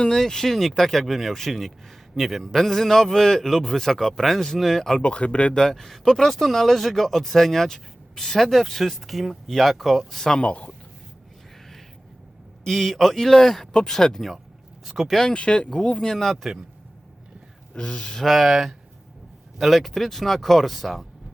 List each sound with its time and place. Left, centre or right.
0.0 s a man's voice: centre
4.9 s speech: left
5.7 s speech: centre
10.4 s speech: left
12.6 s a man's voice: centre
15.3 s a man's voice: left; by 16.6 s centre
17.7 s a man's voice: centre
18.3 s speech: centre